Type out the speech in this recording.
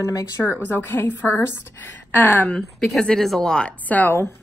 To make sure it was okay first, because it is a lot. So.